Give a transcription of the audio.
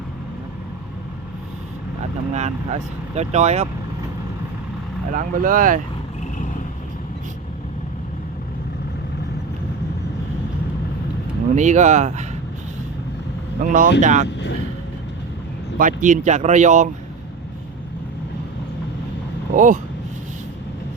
การทำงานเจ้าจอยครับ ไปหลังไปเลย วันนี้ก็ น้องๆจาก ปราจีนจากระยอง โอ้